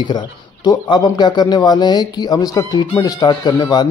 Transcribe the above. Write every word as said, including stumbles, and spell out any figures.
दिख रहा है। तो अब हम क्या करने वाले हैं कि हम इसका ट्रीटमेंट स्टार्ट करने वाले।